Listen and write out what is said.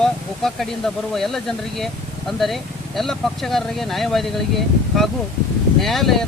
ಗೋಕಾಕ್ ಕಡೆಯಿಂದ ಬರುವ ಎಲ್ಲ ಜನರಿಗೆ, ಅಂದರೆ ಎಲ್ಲ ಪಕ್ಷಗಾರರಿಗೆ, ನ್ಯಾಯವಾದಿಗಳಿಗೆ ಹಾಗೂ ನ್ಯಾಯಾಲಯದ.